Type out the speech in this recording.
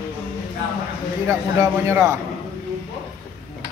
Tidak mudah menyerah.